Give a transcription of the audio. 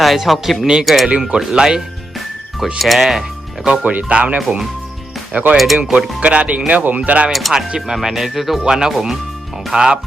ใครชอบคลิปนี้ก็อย่าลืมกดไลค์ กดแชร์ แล้วก็กดติดตามนะผม แล้วก็อย่าลืมกดกระดิ่งนะผมจะได้ไม่พลาดคลิปใหม่ๆในทุกๆวันนะผมขอบคุณครับ